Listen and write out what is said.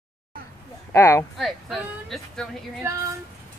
Oh. All right, so just don't hit your hand. Down.